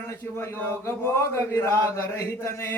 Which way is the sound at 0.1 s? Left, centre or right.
Left.